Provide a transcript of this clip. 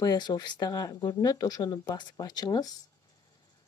PS Office'та көрүнөт, ошону басып ачыңыз.